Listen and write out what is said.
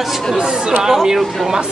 うっすらミルクごま。